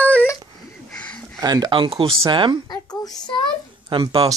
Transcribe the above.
And Uncle Sam. Uncle Sam. And Buzz.